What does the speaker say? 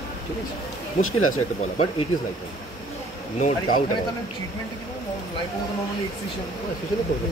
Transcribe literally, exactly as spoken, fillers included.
ঠিক আছে, মুশকিল আছে একটা বলা, but it is lipoma, no doubt. তাহলে ট্রিটমেন্ট কি? লাইপোমা তো নরমালি এক্সিশন। এক্সিশনই করবে।